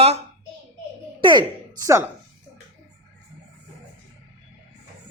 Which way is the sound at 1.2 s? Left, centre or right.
Centre.